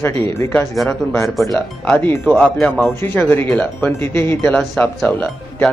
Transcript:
विकास घरातून बाहेर पडला. आधी तो आपल्या मावशीच्या घरी गेला, पण तिथेही त्याला साप चावला.